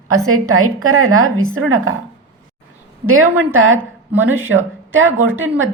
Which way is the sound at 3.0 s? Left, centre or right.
Right.